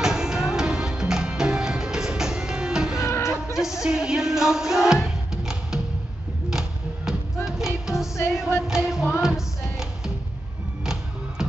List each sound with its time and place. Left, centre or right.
0.0 s music: centre
3.0 s music: left
3.5 s music: centre
7.1 s music: centre
10.8 s music: centre